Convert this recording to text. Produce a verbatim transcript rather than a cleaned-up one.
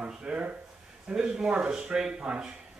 Punch there. And this is more of a straight punch.